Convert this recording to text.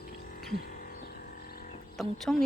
ตรงช่วงนี้